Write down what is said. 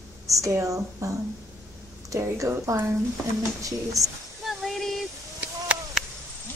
Scale dairy goat farm and make cheese. Come on, ladies.